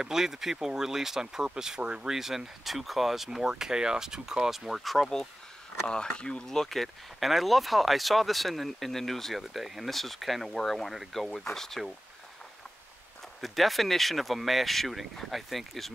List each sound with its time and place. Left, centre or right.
0.0 s speech: centre
13.4 s speech: centre